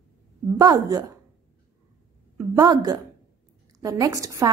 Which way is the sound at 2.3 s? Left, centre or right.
Centre.